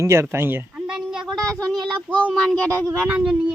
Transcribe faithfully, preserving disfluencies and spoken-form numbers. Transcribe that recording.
எங்கே அறுத்தாங்க? அந்த நீங்க கூட சொன்னீங்கல்ல போகுமான்னு கேட்டதுக்கு வேணாம்னு சொன்னீங்க.